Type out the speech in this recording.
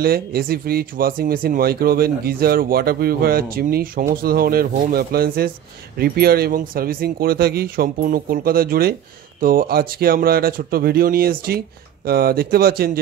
AC, fridge, washing machine, micro oven, geyser, water purifier, chimney, সমস্ত ধরনের home appliances repair এবং servicing করে থাকি সম্পূর্ণ কলকাতা জুড়ে। তো আজকে আমরা একটা ছোট্ট ভিডিও নিয়ে এসেছি। দেখতে পাচ্ছেন যে।